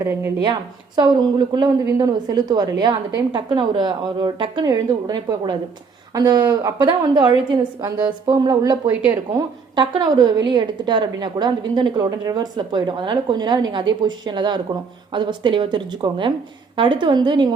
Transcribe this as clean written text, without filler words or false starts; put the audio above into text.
இல்லையா? ஸோ அவர் உங்களுக்குள்ளே வந்து விந்தணு செலுத்துவார் இல்லையா? அந்த டைம் டக்குன்னு அவர் டக்குன்னு எழுந்து உடனே போகக்கூடாது. அந்த அப்போ தான் வந்து அழுத்தி அந்த ஸ்பெர்ம்லாம் உள்ளே போயிட்டே இருக்கும். டக்குன்னு அவர் வெளியே எடுத்துட்டார் அப்படின்னா கூட அந்த விந்தணுக்கள் உடனே ரிவர்ஸில் போயிடும். அதனால கொஞ்ச நேரம் நீங்கள் அதே பொசிஷனில் தான் இருக்கணும். அது ஃபஸ்ட் தெளிவாக தெரிஞ்சுக்கோங்க. அடுத்து வந்து நீங்கள்